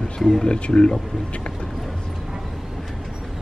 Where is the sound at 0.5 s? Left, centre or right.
Left.